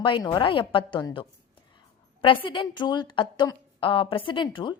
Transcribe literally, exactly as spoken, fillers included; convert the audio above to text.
ಒಂಬೈನೂರ ಎಪ್ಪತ್ತೊಂದು. President rule ಹತ್ತೊಂ president rule.